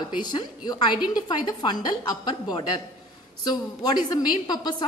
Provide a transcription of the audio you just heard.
Palpation, you identify the fundal upper border. So what is the main purpose